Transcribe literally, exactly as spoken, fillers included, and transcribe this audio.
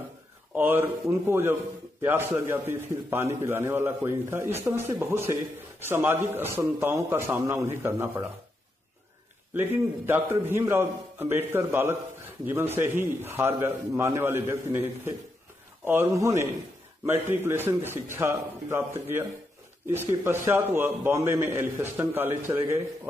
और उनको जब प्यास लग जाती थी पानी पिलाने वाला कोई नहीं था। इस तरह से बहुत से सामाजिक असमताओं का सामना उन्हें करना पड़ा। लेकिन डॉक्टर भीमराव अंबेडकर बालक जीवन से ही हार मानने वाले व्यक्ति नहीं थे और उन्होंने मैट्रिकुलेशन की शिक्षा प्राप्त किया। इसके पश्चात वह बॉम्बे में एल्फिंस्टन कॉलेज चले गए।